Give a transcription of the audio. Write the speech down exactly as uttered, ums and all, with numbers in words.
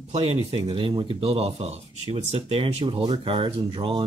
Play anything that anyone could build off of. She would sit there and she would hold her cards and draw.